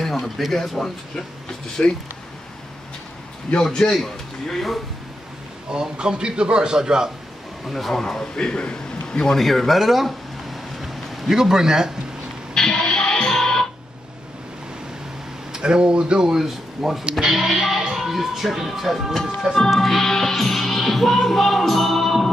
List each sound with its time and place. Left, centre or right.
0.0 s a sound: centre
0.5 s speech: centre
1.8 s speech: left
3.7 s a man's voice: centre
5.7 s a man's voice: centre
7.7 s speech: centre
8.4 s a man's voice: left
9.4 s speech: centre
10.8 s a sound: centre
12.5 s music: centre
15.5 s a man's voice: right
16.3 s speech: centre
19.7 s music: centre